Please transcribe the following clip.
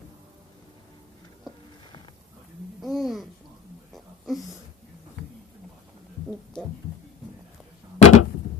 Bitti.